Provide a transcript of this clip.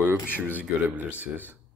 Qoyub işinizi görə bilirsiniz.